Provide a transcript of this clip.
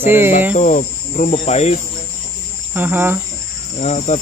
Sí. El vato rumbo país. Ajá. Ya está.